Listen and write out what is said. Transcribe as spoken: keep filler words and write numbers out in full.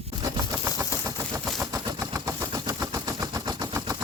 (no speech)